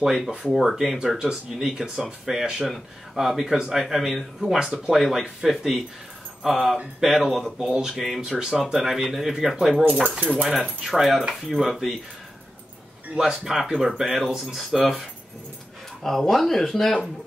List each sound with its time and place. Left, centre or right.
0.0 s speech: centre
3.8 s speech: centre
8.5 s speech: centre
13.2 s speech: centre
16.0 s speech: centre